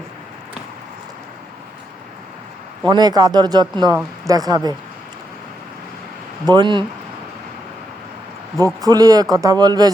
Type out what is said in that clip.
অনেক আদর যত্ন দেখাবে। বোন বুক ফুলিয়ে কথা বলবে।